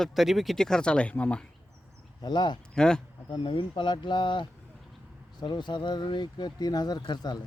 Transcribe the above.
तरी बी किती खर्च आलाय मामा? ह्याला आता नवीन पलाटला सर्वसाधारण एक 3000 खर्च आला.